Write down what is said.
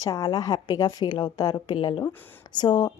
చాలా హ్యాపీగా ఫీల్ అవుతారు పిల్లలు. సో.